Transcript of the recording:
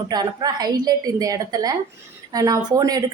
அனுப்புகிறேன். ஹைலைட் இந்த இடத்துல நான் ஃபோன் எடுக்க.